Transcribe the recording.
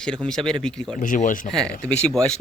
সেরকম হিসাবে এরা বিক্রি করে। বেশি বয়স না। হ্যাঁ, তো বেশি বয়স।